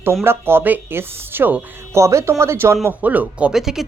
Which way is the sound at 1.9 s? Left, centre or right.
Right.